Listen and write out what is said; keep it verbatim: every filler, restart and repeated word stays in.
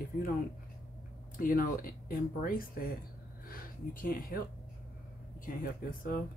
If you don't, you know, embrace that, you can't help. You can't help yourself.